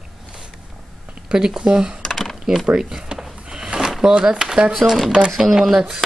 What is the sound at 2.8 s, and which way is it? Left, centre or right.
Drawer open or close, centre.